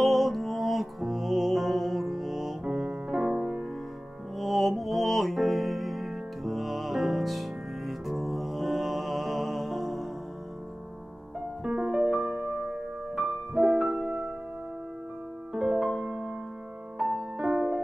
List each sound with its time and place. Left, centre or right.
0.0 s music: centre
2.6 s piano: centre
4.4 s music: centre
11.6 s music: centre
15.5 s music: centre